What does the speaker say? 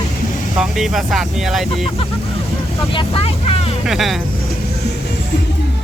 ของดีปราสาทมีอะไรดี กบยาไส้ค่ะ